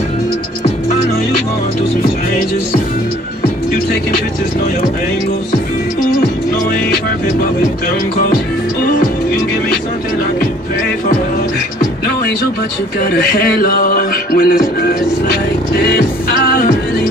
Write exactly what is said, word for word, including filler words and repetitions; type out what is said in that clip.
I know you going through some changes. You taking pictures, know your angles. Ooh, no, we ain't perfect, but we them close. Ooh, you give me something I can pay for. No angel, but you got a halo. When it's nights like this, I really.